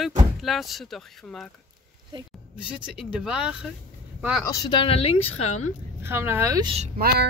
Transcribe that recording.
Leuk laatste dagje van maken. Zeker. We zitten in de wagen. Maar als we daar naar links gaan, gaan we naar huis. Maar